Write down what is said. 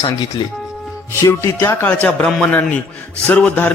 सांगितले. शेवटी त्या काळच्या ब्राह्मणांनी सर्व धार्मिक.